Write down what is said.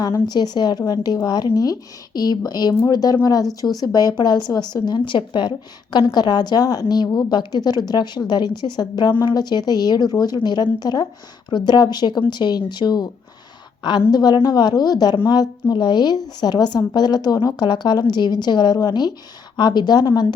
స్నానం చేసేటువంటి వారిని ఈ యమధర్మరాజు చూసి భయపడాల్సి వస్తుంది అని చెప్పారు. కనుక రాజా, నీవు భక్తితో రుద్రాక్షలు ధరించి సద్బ్రాహ్మణుల చేత 7 రోజులు నిరంతర రుద్రాభిషేకం చేయించు. అందువలన వారు ధర్మాత్ములై సర్వసంపదలతోనూ కలకాలం జీవించగలరు అని ఆ విధానమంతా.